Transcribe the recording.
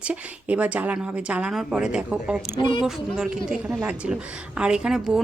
এবার জ্বালানো হবে। জ্বালানোর পরে দেখো অপূর্ব সুন্দর কিন্তু এখানে লাগছিল। আর এখানে বোন।